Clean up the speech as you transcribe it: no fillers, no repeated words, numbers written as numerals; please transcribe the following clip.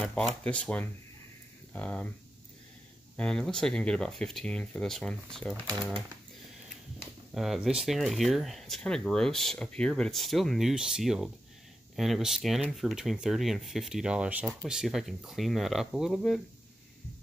I bought this one, and it looks like I can get about 15 for this one, so I don't know. This thing right here, it's kind of gross up here, but it's still new sealed, and it was scanning for between $30 and $50, so I'll probably see if I can clean that up a little bit.